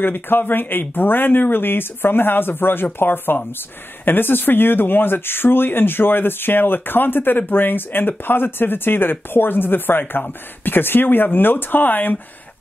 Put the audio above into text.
We're going to be covering a brand new release from the house of Roja Parfums. And this is for you, the ones that truly enjoy this channel, the content that it brings, and the positivity that it pours into the Fragcom. Because here we have no time.